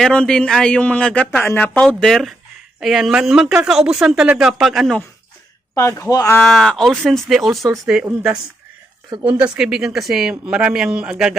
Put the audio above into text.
Meron din ay yung mga gata na powder. Ayan, magkakaubusan talaga pag ano, pag All Saints Day, All Souls Day, Undas. Pag Undas, kaibigan, kasi marami ang.